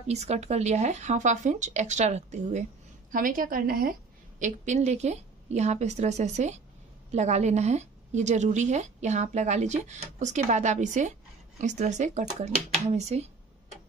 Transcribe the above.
Piece cut कर लिया है, half half inch extra रखते हुए। हमें क्या करना है, एक पिन लेके यहाँ पे इस तरह से ऐसे लगा लेना है, ये ज़रूरी है, यहाँ आप लगा लीजिए। उसके बाद आप इसे इस तरह से कट कर लें। हम इसे।